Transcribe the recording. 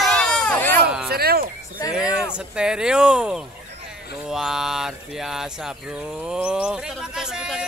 Stereo. Stereo. Luar biasa, bro. Terima kasih.